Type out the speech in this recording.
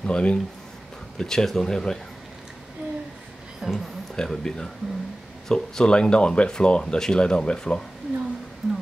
No, I mean the chest don't have, right? Have a bit. So lying down on wet floor, does she lie down on wet floor? No. No.